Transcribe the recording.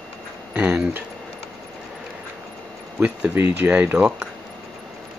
And with the VGA dock,